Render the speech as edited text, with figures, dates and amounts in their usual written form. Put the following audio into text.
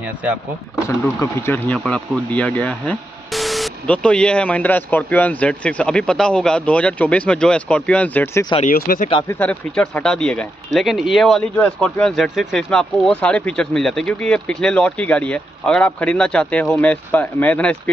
यहाँ से आपको सनरूफ का फीचर यहाँ पर आपको दिया गया है। दोस्तों ये है महिंद्रा स्कॉर्पियो N Z6। अभी पता होगा 2024 में जो स्कॉर्पियो N Z6 आ रही है उसमें से काफ़ी सारे फीचर्स हटा दिए गए हैं, लेकिन ये वाली जो स्कॉर्पियो N Z6 है इसमें आपको वो सारे फीचर्स मिल जाते हैं, क्योंकि ये पिछले लॉट की गाड़ी है। अगर आप खरीदना चाहते हो, मैं इतना स्पीड।